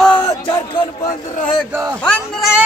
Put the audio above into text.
झारखंड बंद रहेगा, बंद।